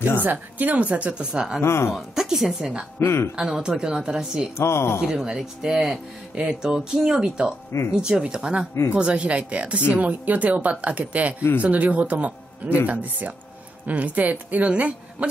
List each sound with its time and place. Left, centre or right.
0.2 s speech: right; by 1.6 s centre
1.6 s speech: left
2.0 s speech: centre
3.0 s speech: left
3.3 s speech: centre
4.6 s speech: left
5.0 s speech: centre